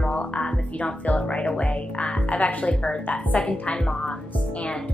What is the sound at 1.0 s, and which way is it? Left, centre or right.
A woman's voice, left.